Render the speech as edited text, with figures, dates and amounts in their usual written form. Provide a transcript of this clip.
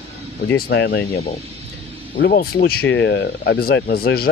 Но здесь, наверное, не был. В любом случае, обязательно заезжайте.